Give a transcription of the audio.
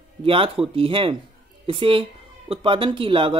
ज्ञात होती है। इसे उत्पादन की लागत।